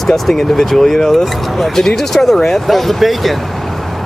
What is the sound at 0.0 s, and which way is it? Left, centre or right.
Speech, centre.